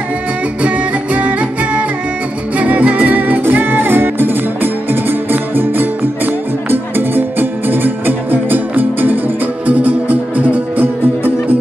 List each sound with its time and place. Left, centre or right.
0.6 s music: right